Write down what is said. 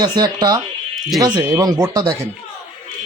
আছে একটা, ঠিক আছে, এবং বোর্ডটা দেখেন।